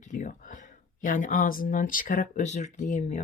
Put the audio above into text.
Diliyor. Yani ağzından çıkarak özür dileyemiyor.